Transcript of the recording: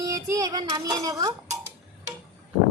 নিয়েছি, এবার নামিয়ে নেব।